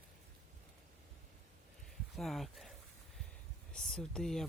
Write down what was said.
Так, сюди я.